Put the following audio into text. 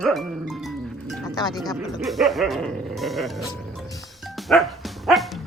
สวัสดีครับคุณลูก